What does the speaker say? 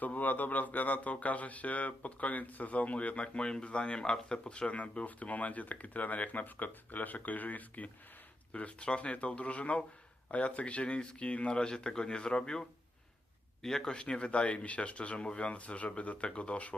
To była dobra zmiana, to okaże się pod koniec sezonu, jednak moim zdaniem Arce potrzebny był w tym momencie taki trener jak na przykład Leszek Ojrzyński, który wstrząśnie tą drużyną, a Jacek Zieliński na razie tego nie zrobił. I jakoś nie wydaje mi się, szczerze mówiąc, żeby do tego doszło.